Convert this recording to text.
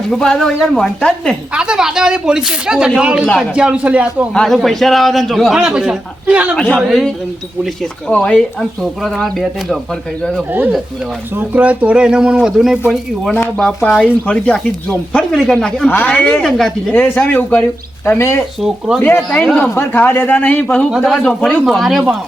રંગુભા તો યાર માનતા જ નહીં. આ તો વાતે વાતે પોલીસ કેસ ક્યાં ઝઘડાવાળું કજિયાળું છે લે આ તો. આ તો પૈસા લાવવા હતા ને જો. આના પૈસા. આના પૈસા. અરે, તું પોલીસ કેસ કર. ઓ ભાઈ, આમ છોકરો તમારે બે ત્રણ જોમફળ ખરીદવા તો હું જતું રહેવાનું. છોકરો તોડે એને મને વધુ નહીં, પણ ઈવોના બાપા આવીને ફરીથી આખી જોમફળ પેલી કરી નાખી. આમ હા, ચાની જંગાતી લે. એ સામે એવું કર્યું તમે? છોકરો બે ત્રણ જોમફળ ખાવા દેતા નહીં, પછી તમારે જોમફળ મારે ભાવ.